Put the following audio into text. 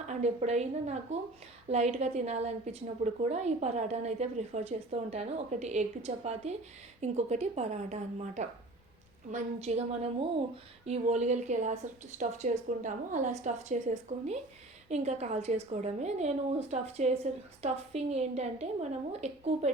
And ఎప్పుడైనా నాకు లైట్గా తినాలనిపించినప్పుడు కూడా ఈ పరాటాను అయితే ప్రిఫర్ చేస్తూ ఉంటాను. ఒకటి ఎగ్ చపాతి, ఇంకొకటి పరాటా అనమాట. మంచిగా మనము ఈ ఓలిగలకి ఎలా స్టఫ్ చేసుకుంటామో అలా స్టఫ్ చేసేసుకొని ఇంకా కాల్ చేసుకోవడమే. నేను స్టఫింగ్ ఏంటంటే మనము ఎక్కువ.